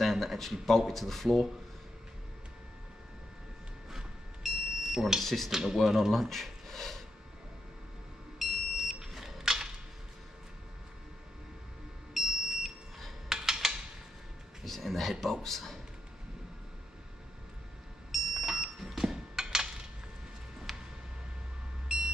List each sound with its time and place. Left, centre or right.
0.0 s speech: centre
3.9 s smoke detector: centre
5.2 s speech: centre
5.5 s speech: centre
6.1 s a sound: centre
8.4 s smoke detector: centre
12.1 s smoke detector: centre
14.6 s speech: centre
18.1 s a sound: centre
20.7 s a sound: centre
21.9 s vehicle: centre